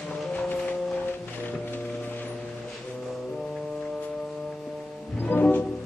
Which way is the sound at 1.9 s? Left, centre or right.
Left.